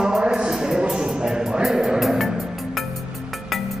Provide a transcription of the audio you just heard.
Ahora si queremos superponer el organismo.